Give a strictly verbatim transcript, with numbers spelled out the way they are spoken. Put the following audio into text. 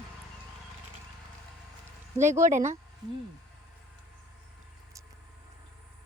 लय गोड आहे ना? हम्म.